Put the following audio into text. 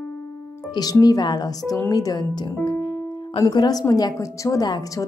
És mi választunk, mi döntünk. Amikor azt mondják, hogy csodák, csodák,